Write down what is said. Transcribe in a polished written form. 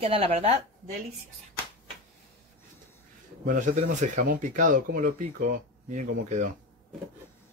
Queda, la verdad, deliciosa. Bueno, ya tenemos el jamón picado. ¿Cómo lo pico? Miren cómo quedó.